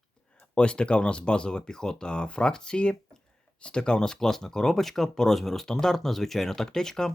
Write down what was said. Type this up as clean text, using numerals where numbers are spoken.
Ось така у нас базова піхота фракції. Ось така у нас класна коробочка, по розміру стандартна, звичайна тактичка.